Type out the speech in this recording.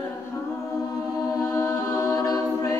Heart.